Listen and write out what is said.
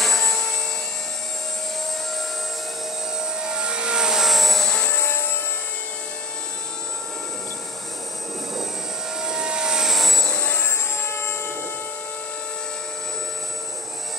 (no speech)